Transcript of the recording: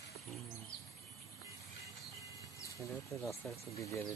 এটা তো রাস্তা বিডিআর।